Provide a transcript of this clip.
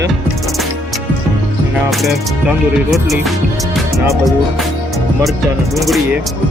અને આપણે તંદૂરી રોટલી અને આ બધું મરચાં અને ડુંગળી છે.